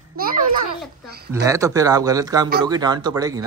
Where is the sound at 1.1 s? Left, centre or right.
Right.